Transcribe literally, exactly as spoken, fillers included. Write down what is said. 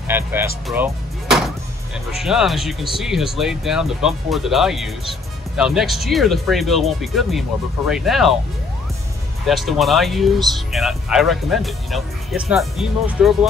At Bass Pro. And Rashawn, as you can see, has laid down the bump board that I use. Now next year, the Frabill won't be good anymore, but for right now, that's the one I use, and I, I recommend it. You know, it's not the most durable.